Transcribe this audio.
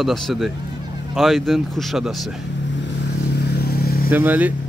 Adasıdır. Aydın Kuşadası. Deməli,